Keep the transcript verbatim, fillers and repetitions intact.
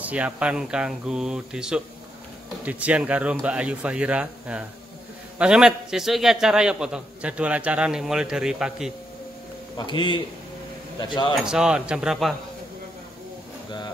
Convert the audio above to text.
Persiapan kanggo besok D J-an karo Mbak Ayu Fahira. Nah. Mas Mehmet, sesuk iki acara ya apa toh? Jadwal acara nih mulai dari pagi. Pagi cek sound. Cek sound jam berapa? Enggak.